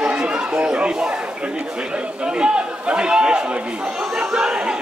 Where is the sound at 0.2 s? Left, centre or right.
Centre.